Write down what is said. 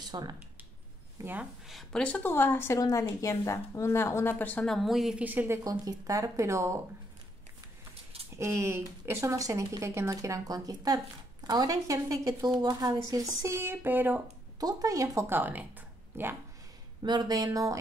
Persona, ¿ya? Por eso tú vas a ser una leyenda, una persona muy difícil de conquistar, pero eso no significa que no quieran conquistarte. Ahora hay gente que tú vas a decir: "Sí, pero tú estás ahí enfocado en esto, ¿ya? Me ordeno,